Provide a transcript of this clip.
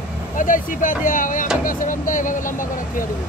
ওই সিপা দিয়া ওই আমের গাছের আমদা এভাবে লম্বা করে থুয়ে দেবো।